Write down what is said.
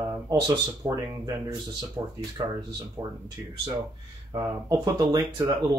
Also supporting vendors that support these cars is important too. So I'll put the link to that little